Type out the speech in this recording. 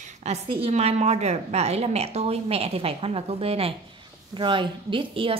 She is my mother, bà ấy là mẹ tôi. Mẹ thì phải khoanh vào câu B này. Rồi, this is.